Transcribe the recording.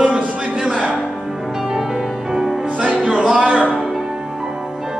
Room and sweep him out. Satan, you're a liar.